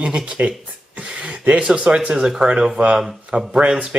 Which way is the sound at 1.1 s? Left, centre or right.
Right.